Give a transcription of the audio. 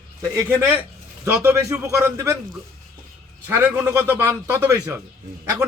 তো এখানে যত বেশি উপকরণ দিবেন সারের গুণগত মান তত বেশি হবে। এখন।